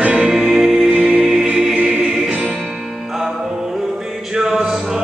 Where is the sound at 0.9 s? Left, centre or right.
Right.